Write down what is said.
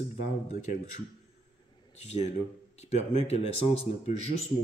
Valve de caoutchouc qui vient là, qui permet que l'essence ne peut juste